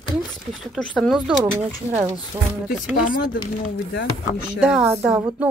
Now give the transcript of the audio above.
В принципе, все то же самое. Но здорово, мне очень нравился он. Вот эти помады в новый, да, получается? Да, вот.